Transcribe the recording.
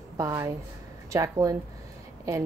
by Jacqueline and